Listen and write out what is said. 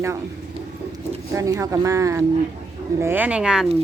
น้อง ตอนนี้เฮาก็มาอันนี่แหละในงาน